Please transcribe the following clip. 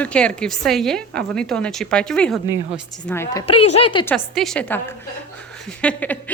Цукерки, все є, а вони того не чіпають. Вигодні гості, знаєте. Приїжджайте частіше так.